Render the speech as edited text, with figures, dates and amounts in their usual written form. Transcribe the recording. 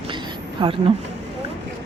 Гарно.